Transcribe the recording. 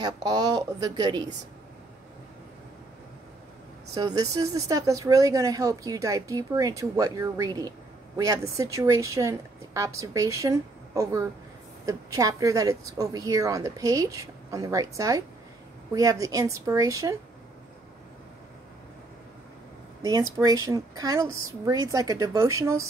Have all the goodies. So this is the stuff that's really going to help you dive deeper into what you're reading. We have the situation, the observation over the chapter that it's over here on the page on the right side. We have the inspiration. The inspiration kind of reads like a devotional.